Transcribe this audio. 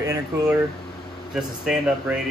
Intercooler, just a stand-up radiator.